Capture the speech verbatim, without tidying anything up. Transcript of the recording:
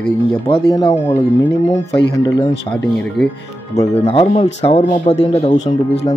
இங்கே பார்த்தீங்கன்னா உங்களுக்கு மினிமம் ஃபைவ் ஹண்ட்ரட்லேருந்து ஸ்டார்டிங் இருக்குது. உங்களுக்கு நார்மல் சவர்மா பார்த்தீங்கன்னா தௌசண்ட் ருபீஸ்லேருந்து.